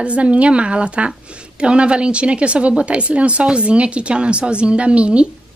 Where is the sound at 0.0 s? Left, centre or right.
Right.